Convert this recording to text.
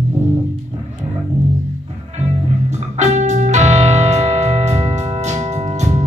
(no speech)